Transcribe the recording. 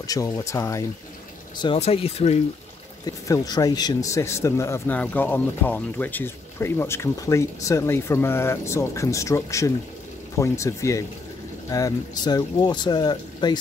All the time. So I'll take you through the filtration system that I've now got on the pond, which is pretty much complete, certainly from a sort of construction point of view. So water